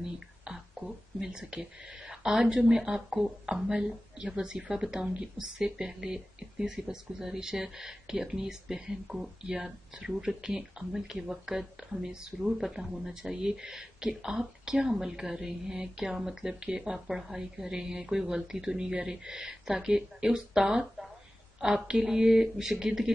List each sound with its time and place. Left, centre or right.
0.0 s a sound: centre
1.3 s speech: right
5.4 s speech: centre
16.9 s speech: centre